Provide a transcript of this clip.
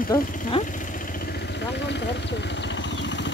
তো হ্যাঁ।